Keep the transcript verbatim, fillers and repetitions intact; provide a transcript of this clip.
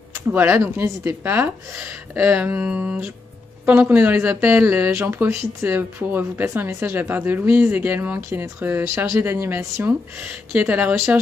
Voilà, donc n'hésitez pas. Euh, je- Pendant qu'on est dans les appels, j'en profite pour vous passer un message de la part de Louise également, qui est notre chargée d'animation, qui est à la recherche.